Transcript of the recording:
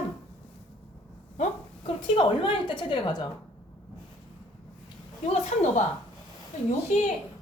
어? 그럼 t가 얼마일 때 최대를 가져? 여기다 3 넣어봐. 여기.